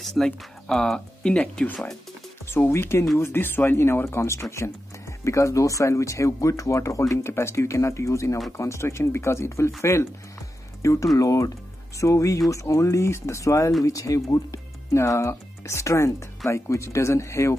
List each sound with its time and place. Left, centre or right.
0.0 s speech: centre
2.5 s speech: left
15.0 s speech: left